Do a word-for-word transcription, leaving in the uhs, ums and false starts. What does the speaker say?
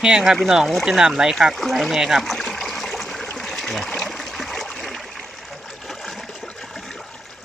แห้งครับพี่น้องมันจะน้ำไหลคักไหลแน่ครับ เนี่ย